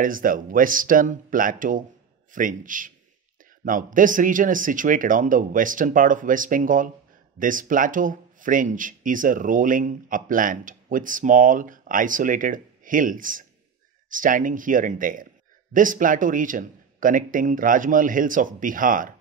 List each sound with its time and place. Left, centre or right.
0.0 s speech: right